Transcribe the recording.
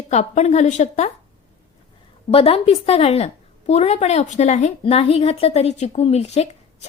काप पण घालू शकता. बदाम पिस्ता घालणं पूर्णपणे ऑप्शनल आहे. नाही घातलं तरी चिकू मिल्कशेक.